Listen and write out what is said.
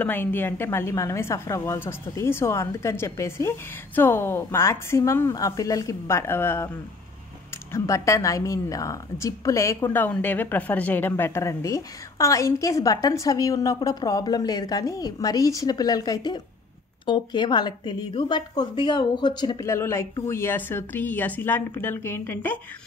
అయింది అంటే మళ్ళీ మనమే సఫర్ అవ్వాల్సి వస్తుంది. సో అందుకని చెప్పేసి సో మ్యాక్సిమం పిల్లలకి button, I mean zip లేకుండా ఉండేవే ప్రిఫర్ చేయడం బెటర్ అండి. In case buttons అవి ఉన్నా కూడా ప్రాబ్లం లేదు, కానీ మరీ చిన్న పిల్లలకైతే ఓకే, వాళ్ళకి తెలీదు. బట్ కొద్దిగా ఊహొచ్చిన పిల్లలు like 2 years 3 years ఇలాంటి పిల్లలకి ఏంటంటే